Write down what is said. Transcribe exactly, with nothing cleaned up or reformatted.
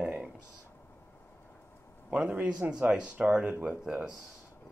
Names. One of the reasons I started with this